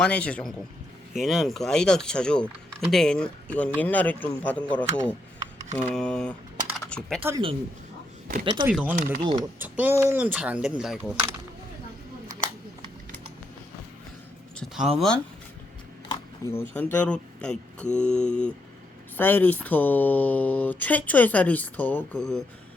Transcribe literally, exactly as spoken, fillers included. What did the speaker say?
만의 자전거. 얘는 그 아이다 기차죠. 근데 옛- 이건 옛날에 좀 받은 거라서 어 지금 배터리는 배터리 넣었는데도 작동은 잘 안 됩니다, 이거. 자, 다음은 이거 현대로 아니, 그 사이리스터, 최초의 사이리스터 그.